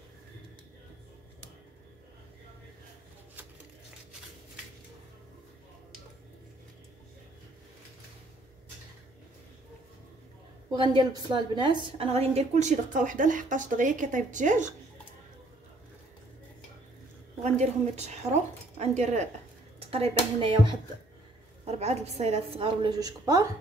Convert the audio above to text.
وغندير البصله البنات، أنا غادي ندير كلشي دقه واحدة لحقاش دغيا كيطيب الدجاج. وغنديرهم يتشحروا. غندير تقريبا هنايا واحد 4 البصيلات صغار ولا جوج كبار.